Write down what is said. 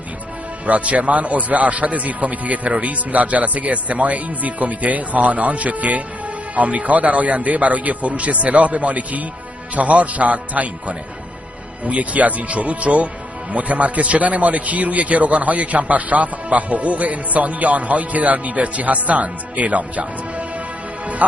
براد شرمن، عضو ارشد زیرکمیته تروریسم، در جلسه استماع این زیرکمیته خواهان آن شد که آمریکا در آینده برای فروش سلاح به مالکی چهار شرط تعیین کنه. او یکی از این شروط رو متمرکز شدن مالکی روی گروگان‌های کمپ اشرف و حقوق انسانی آن‌هایی که در لیبرتی هستند اعلام کرد.